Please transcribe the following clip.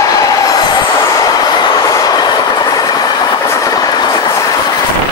(no speech)